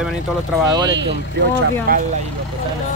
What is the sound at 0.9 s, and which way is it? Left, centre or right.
Speech, right.